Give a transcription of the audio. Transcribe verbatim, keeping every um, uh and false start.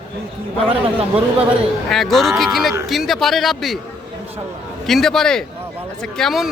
ব্যাপারে বলতাম, গরুর ব্যাপারে। হ্যাঁ, গরু কি কিনে কিনতে পারে রাব্বি? কিনতে পারে। আচ্ছা, কেমন?